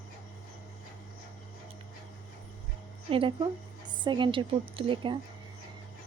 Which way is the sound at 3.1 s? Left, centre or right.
Right.